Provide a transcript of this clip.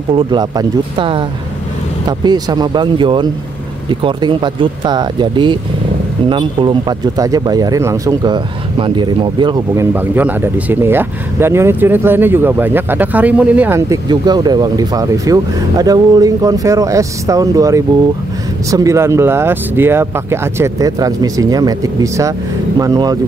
68 juta, tapi sama Bang John di korting 4 juta, jadi 64 juta aja bayarin langsung ke Mandiri Mobil. Hubungin Bang John, ada di sini ya. Dan unit-unit lainnya juga banyak. Ada Karimun ini antik juga, udah Bang Diva review. Ada Wuling Confero S tahun 2019, dia pakai ACT transmisinya, matic bisa, manual juga.